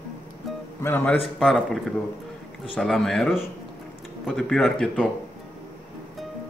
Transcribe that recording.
Εμένα μου αρέσει πάρα πολύ και το σαλάμι αέρος, οπότε πήρα αρκετό.